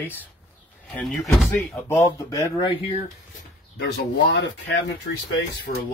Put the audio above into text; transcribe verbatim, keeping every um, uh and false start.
And you can see above the bed right here, there's a lot of cabinetry space for a